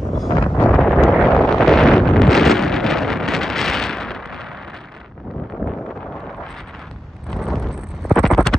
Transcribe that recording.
(no speech)